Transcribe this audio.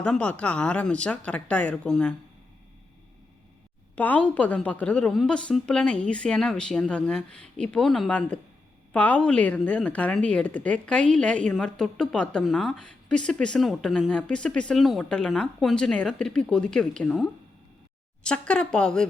பதம் பார்க்க ஆரம்பித்தா கரெக்டாக இருக்குங்க. பாவு பதம் பார்க்குறது ரொம்ப சிம்பிளான ஈஸியான விஷயந்தாங்க. இப்போது நம்ம அந்த பாவுலேருந்து அந்த கரண்டி எடுத்துகிட்டு கையில் இது மாதிரி தொட்டு பார்த்தோம்னா பிசு பிசுன்னு ஒட்டணுங்க. பிசு பிசுன்னு ஒட்டலைன்னா கொஞ்ச நேரம் திருப்பி கொதிக்க வைக்கணும். சர்க்கரை பாவு.